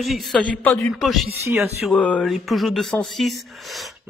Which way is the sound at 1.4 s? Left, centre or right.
Right.